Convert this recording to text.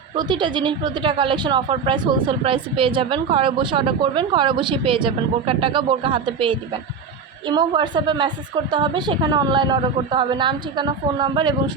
প্রতিটা জিনিস, প্রতিটা collection offer price, wholesale প্রাইসে পেয়ে যাবেন। ঘরে বসে অর্ডার করবেন, ঘরে বসেই পেয়ে যাবেন। বোরকার টাকা বোরকা হাতে পেয়ে দিবেন। ইমো হোয়াটসঅ্যাপে মেসেজ করতে হবে, সেখানে অনলাইন অর্ডার করতে হবে। নাম, ঠিকানা, ফোন নাম্বার এবং